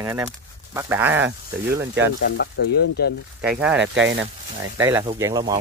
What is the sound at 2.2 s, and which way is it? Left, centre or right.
Speech, left.